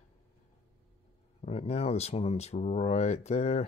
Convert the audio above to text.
Right now, this one's right there.